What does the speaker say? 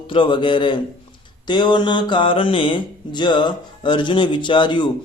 વગેરે. તેઓના કારણે જ અર્જુને વિચાર્યું.